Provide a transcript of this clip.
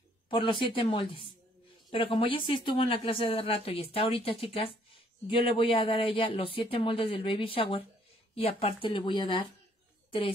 Por los 7 moldes. Pero como ella sí estuvo en la clase de rato y está ahorita, chicas, yo le voy a dar a ella los 7 moldes del baby shower y aparte le voy a dar 3.